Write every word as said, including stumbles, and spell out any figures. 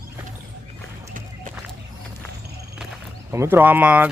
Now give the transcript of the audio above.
તો મિત્રો, આમાં.